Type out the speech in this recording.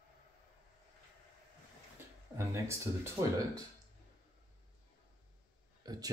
And next to the toilet, a